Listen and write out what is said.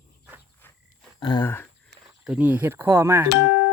ตัวนี้เฮ็ดข้อมานะครับ